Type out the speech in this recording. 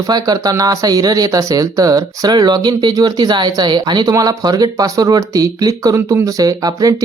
Verify करताना असा error येत असेल तर सरळ लॉग इन पेजवरती जायचं आहे आणि तुम्हाला फॉरगेट पासवर्डवरती क्लिक करून तुमचे अप्रेंटिस.